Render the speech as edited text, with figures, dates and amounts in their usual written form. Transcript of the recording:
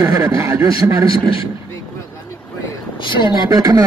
Your head up high. You're somebody special. Big brother, I need prayer. Sure, my boy, come on.